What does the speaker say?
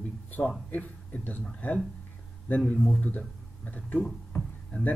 be solved. If it does not help, then we'll move to the method 2, and then.